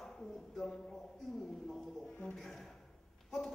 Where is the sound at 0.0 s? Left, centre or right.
Centre.